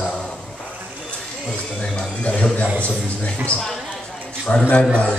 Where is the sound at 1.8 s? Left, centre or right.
Left.